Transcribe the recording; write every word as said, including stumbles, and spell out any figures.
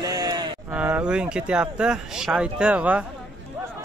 O'yin ketyapti. Shayti va.